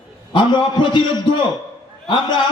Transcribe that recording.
আমরা অপ্রতিরোধ্য, আমরা।